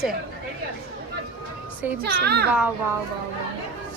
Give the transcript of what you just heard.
Same same. Wow wow wow wow.